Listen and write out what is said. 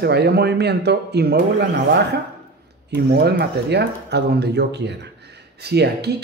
Se vaya en movimiento y muevo la navaja y muevo el material a donde yo quiera. Si aquí